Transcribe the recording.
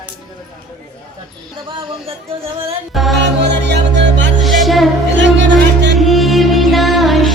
శత్రుబుద్ధి.